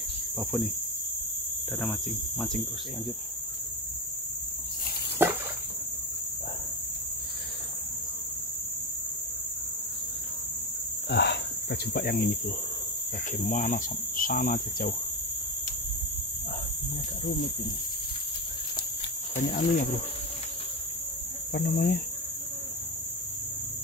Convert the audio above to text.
Babon nih. Udah ada mancing, mancing terus, lanjut. Ah, kita jumpa yang ini bro. Bagaimana sana aja jauh. Ah, ini agak rumit ini. Banyak anu ya bro. Apa namanya?